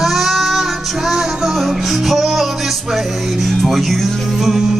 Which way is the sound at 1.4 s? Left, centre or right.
Centre.